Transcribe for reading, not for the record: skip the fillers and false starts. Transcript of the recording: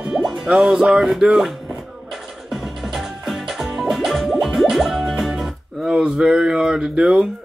That was hard to do. That was very hard to do.